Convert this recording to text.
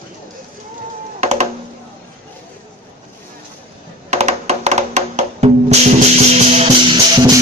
(no speech)